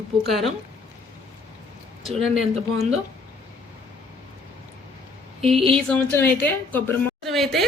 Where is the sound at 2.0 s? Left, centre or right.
Centre.